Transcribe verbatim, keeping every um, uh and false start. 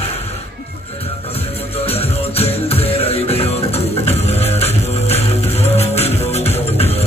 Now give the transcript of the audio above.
Que la pasemos toda la noche entera y veo tu cuerpo. Oh, oh, oh.